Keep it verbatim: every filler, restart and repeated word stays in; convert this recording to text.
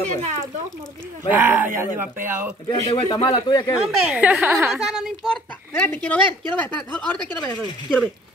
Dos mordidas. Ah, ya le iba pegado. Empieza de vuelta, mala tuya, Kevin. No, hombre, la manzana no importa. Espérate, quiero ver, quiero ver, espérate, ahorita quiero ver, quiero ver.